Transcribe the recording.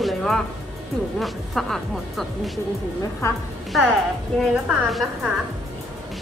เลยว่าผิวเนี่ยสะอาดหมดจดจริงๆเห็นไหมคะแต่ยังไงก็ตามนะคะ